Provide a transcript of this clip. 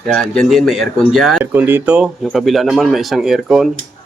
Yan, dyan din may aircon dyan. Aircon dito, yung kabila naman may isang aircon.